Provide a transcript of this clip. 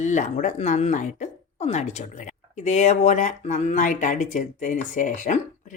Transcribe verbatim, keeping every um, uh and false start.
എല്ലാം കൂടെ നന്നായിട്ട് ഒന്ന് അടിച്ചോണ്ട് വരാം. ഇതേപോലെ നന്നായിട്ട് അടിച്ചെടുത്തതിന് ശേഷം ഒരു